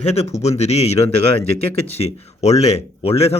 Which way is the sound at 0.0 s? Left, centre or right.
Left.